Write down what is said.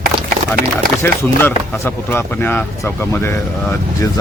आणि अतिशय सुंदर असा पुतळा आपण या चौकामध्ये जे.